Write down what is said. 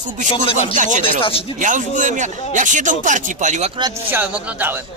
Są lemingi młode i starsze. Ja już byłem, jak się dom partii palił, akurat widziałem, oglądałem.